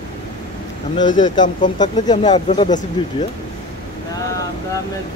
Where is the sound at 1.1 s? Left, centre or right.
Left.